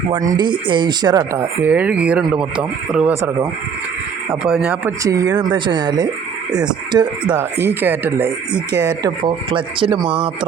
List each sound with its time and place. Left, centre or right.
0.1 s speech: centre